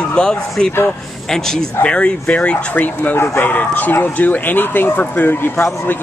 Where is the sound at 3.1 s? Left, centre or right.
Left.